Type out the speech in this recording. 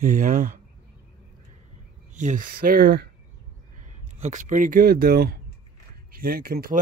Yeah. Yes, sir. Looks pretty good, though. Can't complain.